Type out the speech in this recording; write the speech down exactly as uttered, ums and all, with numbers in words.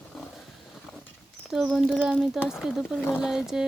তো বন্ধুরা, আমি তো আজকে দুপুরবেলায় যে।